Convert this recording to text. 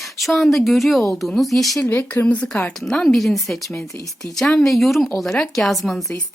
Şu anda görüyor olduğunuz yeşil ve kırmızı kartımdan birini seçmenizi isteyeceğim ve yorum olarak yazmanızı isteyeceğim.